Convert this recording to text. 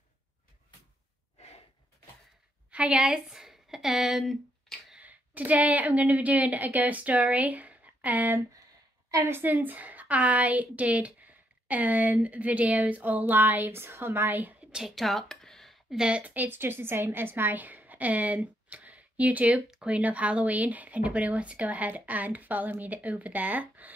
Hi guys, today I'm going to be doing a ghost story. Ever since I did videos or lives on my TikTok, that it's just the same as my YouTube, Queen of Halloween, if anybody wants to go ahead and follow me over there.